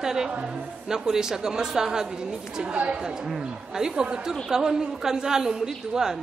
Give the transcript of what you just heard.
Butare nakoreshaga amasaha 2 n'igice ndi Butare, ariko guturuka aho nturuka nza hano muri duwane.